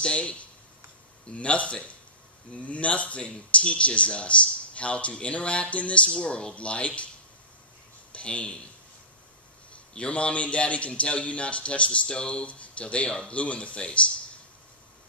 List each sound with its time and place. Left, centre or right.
0.0 s speech: left
8.1 s speech: left
9.9 s speech: left